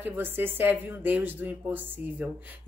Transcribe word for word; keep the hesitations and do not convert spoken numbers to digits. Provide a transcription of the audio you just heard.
Que você serve um Deus do impossível.